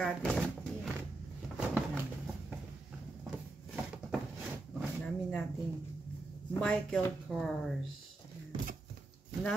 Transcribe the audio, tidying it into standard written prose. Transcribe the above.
TNT. Ayan. O, namin nating Michael Kors. Ayan.